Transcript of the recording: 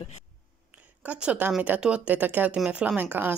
Katsotaan, mitä tuotteita käytimme Flamenca.